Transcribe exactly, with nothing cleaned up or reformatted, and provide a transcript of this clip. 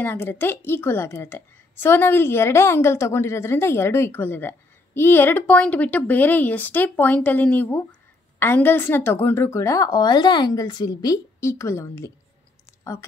ಏನಾಗಿರುತ್ತೆ? ಈಕ್ವಲ್ ಆಗಿರುತ್ತೆ. ಸೊ ನಾವಿಲ್ಲಿ ಎರಡೇ ಆ್ಯಂಗಲ್ ತೊಗೊಂಡಿರೋದ್ರಿಂದ ಎರಡೂ ಈಕ್ವಲ್ ಇದೆ. ಈ ಎರಡು ಪಾಯಿಂಟ್ ಬಿಟ್ಟು ಬೇರೆ ಎಷ್ಟೇ ಪಾಯಿಂಟಲ್ಲಿ ನೀವು ಆ್ಯಂಗಲ್ಸ್ನ ತೊಗೊಂಡ್ರೂ ಕೂಡ all the angles will be equal only. Okay.